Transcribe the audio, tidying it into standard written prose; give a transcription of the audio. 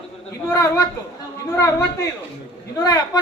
260, 265, 270.